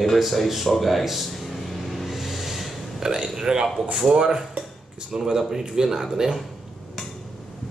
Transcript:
Aí vai sair só gás. Pera aí, vou jogar um pouco fora, porque senão não vai dar pra gente ver nada, né?